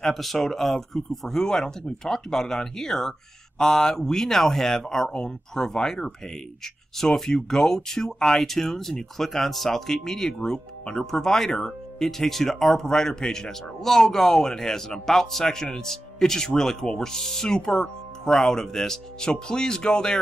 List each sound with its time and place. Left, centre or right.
0.0 s speech: centre